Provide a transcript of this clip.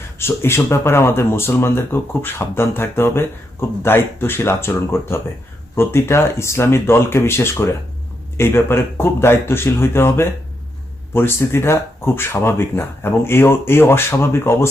So এইসব ব্যাপারে আমাদের মুসলমানদেরকেও খুব সাবধান থাকতে হবে, খুব দায়িত্বশীল আচরণ করতে হবে। প্রতিটা ইসলামী দলকে বিশেষ করে এই ব্যাপারে খুব দায়িত্বশীল হইতে হবে। পরিস্থিতিটা খুব স্বাভাবিক না এবং এই অস্বাভাবিক অবস্থা।